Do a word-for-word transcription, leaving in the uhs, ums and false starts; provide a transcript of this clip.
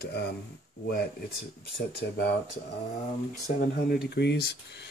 Um, wet. It's set to about um, seven hundred degrees.